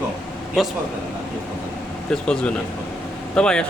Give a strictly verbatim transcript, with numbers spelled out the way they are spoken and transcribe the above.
পেঁয়াজ পচবে না, না, পেঁয়াজ পচবে না। পেঁয়াজ পচবে না। তা ভাই।